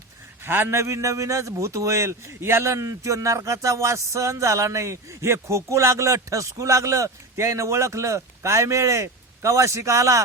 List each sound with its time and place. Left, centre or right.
0.4 s a man's voice: right